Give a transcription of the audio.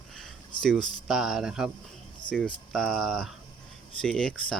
ซิลสตาร์นะครับซิลสตาร์ CX.